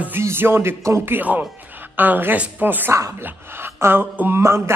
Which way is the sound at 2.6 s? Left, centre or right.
Right.